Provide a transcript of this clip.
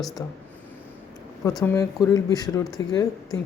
রাস্তা। প্রথমে কুড়িল বিশ্ব রোড থেকে 3।